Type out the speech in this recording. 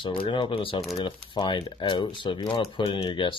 So we're going to open this up. We're going to find out. So if you want to put in your guess